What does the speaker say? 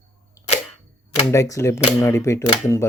Front axial எப்படி முன்னாடி போயிட்டு வருதுன்னு.